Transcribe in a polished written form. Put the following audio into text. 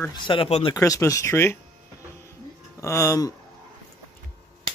Set up on the Christmas tree.